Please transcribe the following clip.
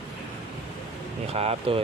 นี่ครับตัว